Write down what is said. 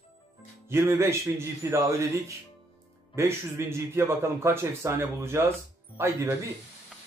25.000 GP daha ödedik. 500.000 GP'ye bakalım kaç efsane bulacağız. Haydi be bir.